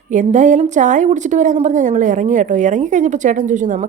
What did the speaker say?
എന്തായാലും ചായ കുടിച്ചിട്ട് വരാമെന്ന് പറഞ്ഞാൽ ഞങ്ങൾ ഇറങ്ങി കേട്ടോ. ഇറങ്ങി കഴിഞ്ഞപ്പോൾ ചേട്ടൻ ചോദിച്ചു, നമുക്ക്